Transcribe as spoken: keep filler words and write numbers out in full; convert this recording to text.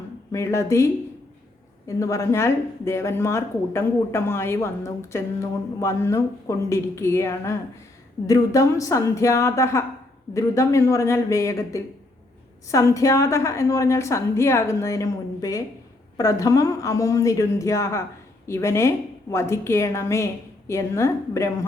മിളതി എന്ന് പറഞ്ഞാൽ ദേവന്മാർ കൂട്ടം കൂട്ടമായി വന്നു ചെന്നു വന്നു കൊണ്ടിരിക്കുകയാണ്. ദ്രുതം സന്ധ്യാതഃ, ദ്രുതം എന്ന് പറഞ്ഞാൽ വേഗത്തിൽ, സന്ധ്യാതഃ എന്ന് പറഞ്ഞാൽ സന്ധ്യയാകുന്നതിന് മുൻപേ, പ്രഥമം അമും നിരുന്ധ്യാഹ, ഇവനെ വധിക്കണമേ എന്ന് ബ്രഹ്മ.